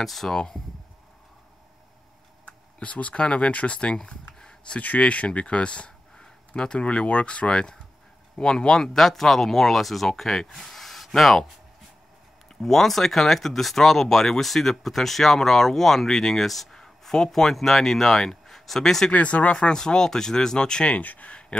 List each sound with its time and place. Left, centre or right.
0.0 s speech: centre
2.4 s speech: left
4.7 s speech: left; by 11.4 s centre
12.6 s speech: centre
19.1 s speech: left
21.0 s speech: left